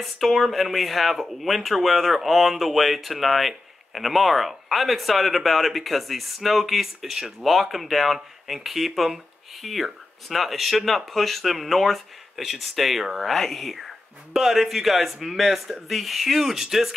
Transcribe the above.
Storm and we have winter weather on the way tonight and tomorrow. I'm excited about it because these snow geese, it should lock them down and keep them here. It should not push them north. They should stay right here. But if you guys missed the huge disc